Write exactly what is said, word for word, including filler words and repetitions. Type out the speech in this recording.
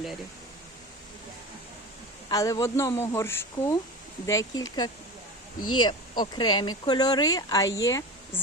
Але в одному горшку декілька є окремі кольори, а є.